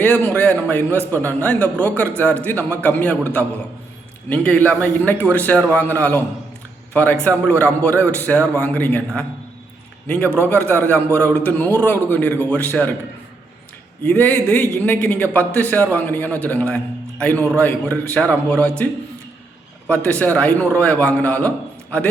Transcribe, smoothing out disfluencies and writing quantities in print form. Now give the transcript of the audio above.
முறையாக நம்ம இன்வெஸ்ட் பண்ணோம்னா இந்த புரோக்கர் சார்ஜ் நம்ம கம்மியாக கொடுத்தா போதும். நீங்கள் இல்லாமல் இன்றைக்கி ஒரு ஷேர் வாங்கினாலும், ஃபார் எக்ஸாம்பிள் ஒரு 50 ரூபாய் ஒரு ஷேர் வாங்குறீங்கன்னா நீங்கள் புரோக்கர் சார்ஜ் 50 ரூபா கொடுத்து 100 ரூபா கொடுக்க வேண்டியிருக்கும் ஒரு ஷேருக்கு. இதே இது இன்றைக்கி நீங்கள் 10 ஷேர் வாங்குனீங்கன்னு வச்சுக்கோங்களேன், 500 ரூபாய் ஒரு ஷேர் 50 ரூபா வச்சு 10 ஷேர் 500 ரூபாய் வாங்கினாலும் அதே.